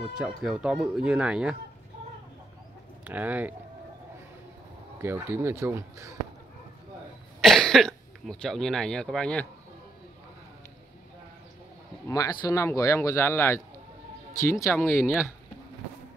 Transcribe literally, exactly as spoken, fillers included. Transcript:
Một chậu kiều to bự như này nhá. Đấy. Kiều tím miền Trung. Một chậu như này nha các bác nhé. Mã số năm của em có giá là chín trăm nghìn nhá.